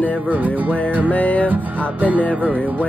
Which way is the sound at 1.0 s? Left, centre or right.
Left.